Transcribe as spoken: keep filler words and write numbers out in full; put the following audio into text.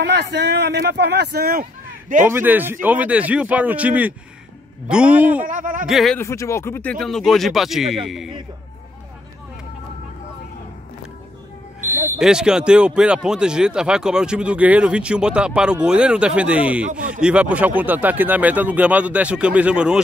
Formação, a mesma formação. Houve desvio, houve desvio para o time do Guerreiro Futebol Clube, tentando o gol de empate. Escanteio pela ponta direita, vai cobrar o time do Guerreiro, vinte e um, bota para o goleiro defender. E vai puxar o contra-ataque na metade do gramado, desce o camisa número um.